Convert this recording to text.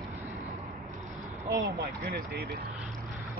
Oh my goodness, David.